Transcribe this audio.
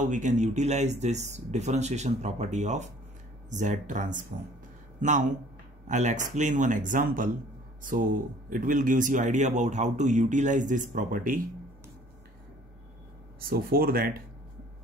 We can utilize this differentiation property of Z transform. Now I'll explain one example, so it will give you idea about how to utilize this property. So for that,